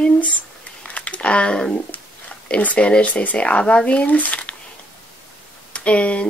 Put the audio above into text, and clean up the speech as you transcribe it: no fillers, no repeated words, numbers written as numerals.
Beans. In Spanish they say haba beans. And